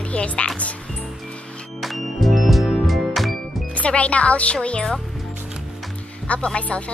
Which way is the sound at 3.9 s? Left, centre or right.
Left.